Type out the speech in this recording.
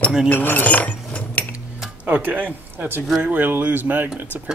And then you lose it. Okay, that's a great way to lose magnets, apparently.